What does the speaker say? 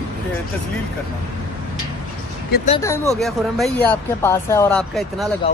तजलील करना। कितना टाइम हो गया खुर्रम भाई ये आपके पास है और आपका इतना लगाव?